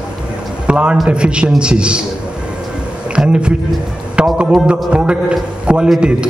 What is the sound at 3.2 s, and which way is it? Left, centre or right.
Speech, right.